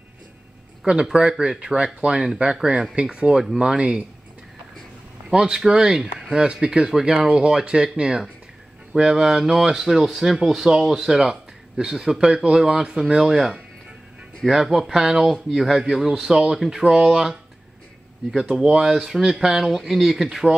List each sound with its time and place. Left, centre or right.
1.0 s speech: centre
5.3 s speech: centre